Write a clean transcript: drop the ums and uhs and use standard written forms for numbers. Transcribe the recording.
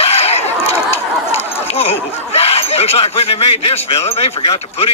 Whoa. Looks like when they made this villa, they forgot to put